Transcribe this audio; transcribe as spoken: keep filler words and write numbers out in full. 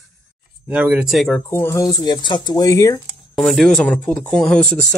Now we're gonna take our coolant hose we have tucked away here. What I'm gonna do is I'm gonna pull the coolant hose to the side.